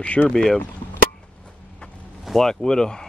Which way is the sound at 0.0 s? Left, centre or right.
Left.